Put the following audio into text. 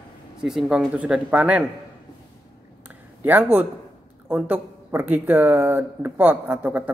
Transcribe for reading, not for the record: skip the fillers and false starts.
Si singkong itu sudah dipanen, diangkut untuk pergi ke depot atau ke